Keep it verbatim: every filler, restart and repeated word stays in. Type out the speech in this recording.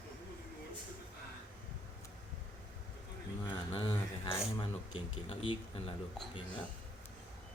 น่าเนอใส่หางให้มันลูกเก่งๆเอาอีกนั่นแหละลูกเก่งแล้ว